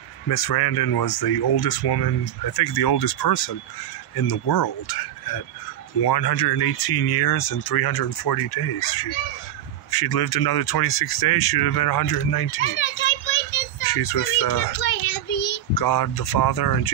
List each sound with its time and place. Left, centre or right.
0.3 s speech: left
5.9 s speech: left
12.5 s children playing: left
13.8 s speech: left
15.7 s speech: left